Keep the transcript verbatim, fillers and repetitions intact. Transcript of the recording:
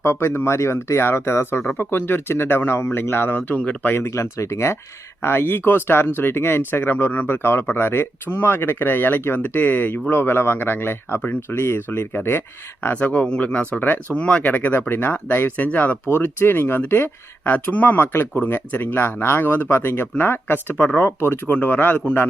அப்பப்போ இந்த மாதிரி வந்துட்டு யாரோ ஏதாவது சொல்கிறப்ப கொஞ்சம் ஒரு சின்ன டவுன் ஆகும் இல்லைங்களா? அதை வந்துட்டு உங்கள்கிட்ட பகிர்ந்துக்கலாம்னு சொல்லிட்டுங்க. ஈகோ ஸ்டார்னு சொல்லிட்டுங்க இன்ஸ்டாகிராமில் ஒரு நண்பர் கவலைப்படுறாரு, சும்மா கிடைக்கிற இலைக்கு வந்துட்டு இவ்வளோ விலை வாங்குறாங்களே அப்படின்னு சொல்லி சொல்லியிருக்காரு. சகோ உங்களுக்கு நான் சொல்கிறேன், சும்மா கிடக்குது அப்படின்னா தயவு செஞ்சு அதை பொறிச்சு நீங்கள் வந்துட்டு சும்மா மக்களுக்கு கொடுங்க, சரிங்களா? நாங்கள் வந்து பார்த்தீங்க அப்படின்னா கஷ்டப்படுறோம், பொறிச்சு கொண்டு வரோம், அதுக்கு உண்டான.